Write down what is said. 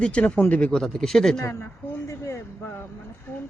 দিচ্ছে না, ফোন দিবে কোথা থেকে? সেটাই তো। না না, ফোন দিবে বা মানে ফোন।